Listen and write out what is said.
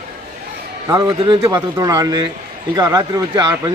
4వ తేదీ నుంచి బతుకుతున్నాను. ఇంకా రాత్రి వచ్చి ఆ పని.